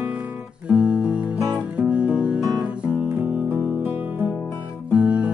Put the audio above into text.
(no speech)